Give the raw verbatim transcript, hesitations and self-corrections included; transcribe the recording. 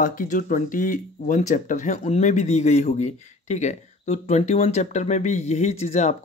बाकी जो twenty one chapter हैं उनमें भी दी गई होगी, ठीक है। तो twenty one chapter में भी यही चीज़ें आपको।